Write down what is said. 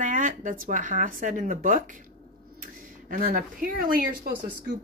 That's what Haas said in the book. And then apparently you're supposed to scoop